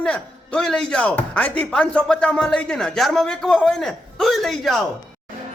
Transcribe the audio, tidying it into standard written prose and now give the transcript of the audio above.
ને તોય લઈ જાઓ. અહીંથી 550માં લઈ જઈને 1000માં વેચવો હોય ને તોય લઈ જાઓ.